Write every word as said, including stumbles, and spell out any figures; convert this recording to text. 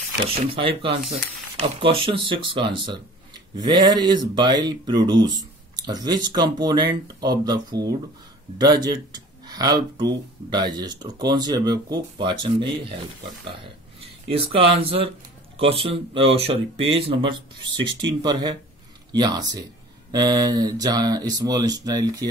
Question five का answer. अब question six का answer, where is bile produce और which component of the food does it help to digest, और कौन से अवयव को पाचन में ये हेल्प करता है। इसका answer question sorry page number sixteen पर है, यहां से जहां स्मॉल इंटेस्टाइन लिखी है।